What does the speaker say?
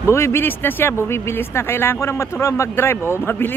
Bumibilis na siya, bumibilis na. Kailangan ko nang maturuan mag-drive. Oh, mabilis.